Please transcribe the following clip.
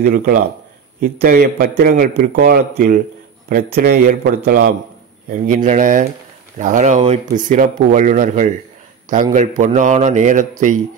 செய்திருக்கலாம். இத்தகைய பத்திரங்கள் பிற்காலத்தில் பிரச்சனை ஏற்படுத்தலாம் என்கின்றனர் நகர அமைப்பு சிறப்பு வல்லுநர்கள். தங்கள் பொன்னான நேரத்தை.